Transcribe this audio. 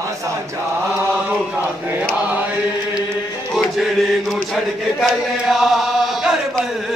सांझा मुका गया ए, उजड़ी नू छड़ के कलिया करबल।